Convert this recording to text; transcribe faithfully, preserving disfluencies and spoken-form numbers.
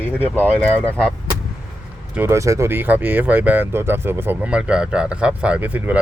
นี้ให้เรียบร้อยแล้วนะครับ จูนโดยใช้ตัวนี้ครับ เอ เอฟ ไอ Band ตัวจับส่วนผสมน้ำมันกับอากาศนะครับ สายเบนซินเวลา